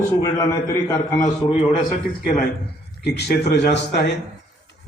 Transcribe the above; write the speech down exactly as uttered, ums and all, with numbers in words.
उघडला नाही तरी कारखाना सुरू एवढ्यासाठीच केला आहे की क्षेत्र जास्त आहे.